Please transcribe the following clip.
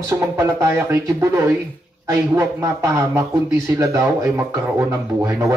Sumampalataya kay Quiboloy ay huwag mapahamak kundi sila daw ay magkaroon ng buhay na